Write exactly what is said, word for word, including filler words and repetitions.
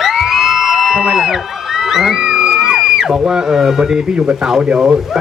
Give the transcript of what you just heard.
ทำไมล่ะครับ ฮะ บอกว่าเออพอดีพี่อยู่กับเต๋าเดี๋ยว